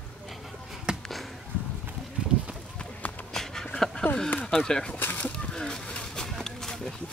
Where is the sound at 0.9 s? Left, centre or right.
Centre.